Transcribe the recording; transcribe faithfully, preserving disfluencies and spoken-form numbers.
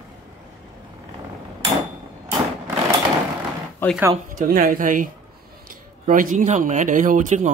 Ôi không, trận này thì rồi chiến thần đã để thua trước ngọn.